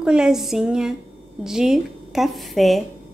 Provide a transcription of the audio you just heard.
Colherzinha de café.